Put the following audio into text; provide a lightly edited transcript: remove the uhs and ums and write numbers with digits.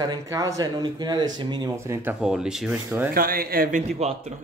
In casa e non inquinare se minimo 30 pollici, questo è? È 24.